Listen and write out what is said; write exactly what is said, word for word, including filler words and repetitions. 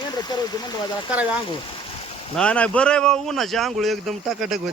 मेंढरं चरवते म्हणलं जरा करावी आंघोळ. नाही नाही, बरं आहे बाबा, उन्हाची आंघोळ एकदम टाकाटक.